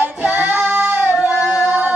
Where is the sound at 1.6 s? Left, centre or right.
Right.